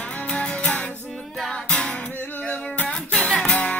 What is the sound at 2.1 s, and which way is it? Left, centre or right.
Music, left.